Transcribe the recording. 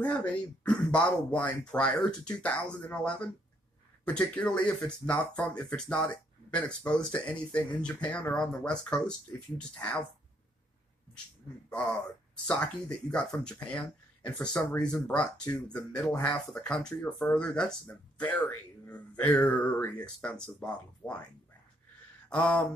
Have any bottled wine prior to 2011, particularly if it's not been exposed to anything in Japan or on the West Coast, if you just have sake that you got from Japan and for some reason brought to the middle half of the country or further, that's a very, very expensive bottle of wine you have.